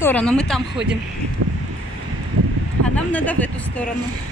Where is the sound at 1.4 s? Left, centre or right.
Right.